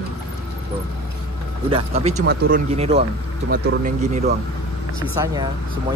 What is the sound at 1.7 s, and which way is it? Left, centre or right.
Speech, centre.